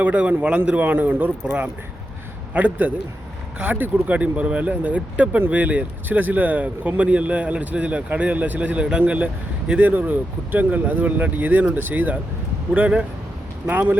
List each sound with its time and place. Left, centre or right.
0.0 s a man's voice: right
13.7 s speech: right